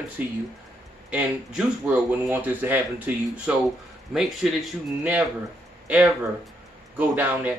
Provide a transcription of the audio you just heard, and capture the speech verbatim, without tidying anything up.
To you, and Juice WRLD wouldn't want this to happen to you. So make sure that you never, ever go down that.